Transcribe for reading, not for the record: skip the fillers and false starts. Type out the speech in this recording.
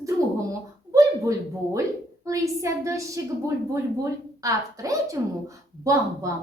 В другому буль-буль-буль, лийся дощик буль-буль-буль, а в третьому бам-бам.